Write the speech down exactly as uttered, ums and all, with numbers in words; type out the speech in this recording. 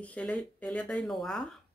Ele, ele é da Inoar.